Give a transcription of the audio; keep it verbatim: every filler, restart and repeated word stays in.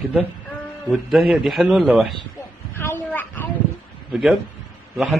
كده. والداهية دي حلوة ولا وحشة؟ حلوة أوي. بجد؟ راح.